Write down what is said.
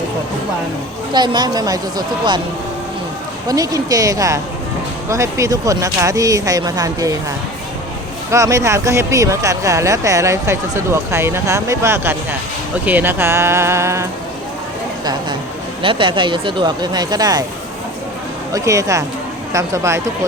สดทุกวัน ใช่ไหมใหม่ๆสดๆทุกวันวันนี้กินเจค่ะ ก็ happy ทุกคนนะคะ ที่ใครมาทานเจค่ะ ก็ไม่ทานก็ happy เหมือนกันค่ะ แล้วแต่อะไรใครจะสะดวกใครนะคะ ไม่ว่ากันค่ะ โอเคนะคะค่ะค่ะ แล้วแต่ใครจะสะดวกยังไงก็ได้ โอเคค่ะ ตามสบายทุกคน